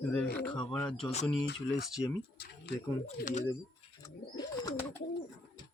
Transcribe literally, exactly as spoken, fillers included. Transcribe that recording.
এদের খাবার আর জল তো নিয়েই চলে এসেছি আমি, দেখুন দিয়ে দেবো।